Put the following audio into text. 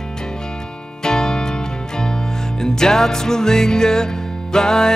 And doubts will linger by.